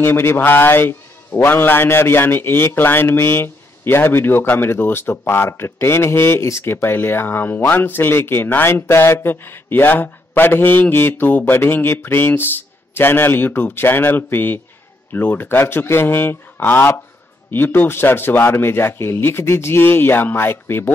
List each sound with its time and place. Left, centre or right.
0.0 s a man's voice: left